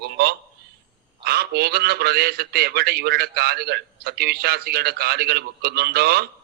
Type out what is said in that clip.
പോകുമ്പോ ആ പോകുന്ന പ്രദേശത്തെ എവിടെ ഇവരുടെ കാലുകൾ, സത്യവിശ്വാസികളുടെ കാലുകൾ വെക്കുന്നുണ്ടോ,